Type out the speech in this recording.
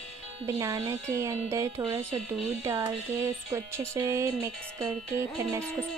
बनाना के अंदर थोड़ा सा दूध डाल के उसको अच्छे से मिक्स करके फिर मैं इसको।